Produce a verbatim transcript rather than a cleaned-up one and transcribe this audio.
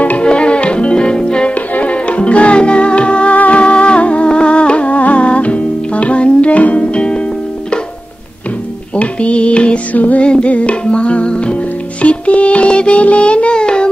කලා පවන් රැ ඔබේ සුවඳ මා සිතේ වෙලෙන.